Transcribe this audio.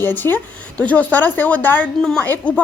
છીએ. તો જો સરસ એવો દાળમાં એક ઊભા.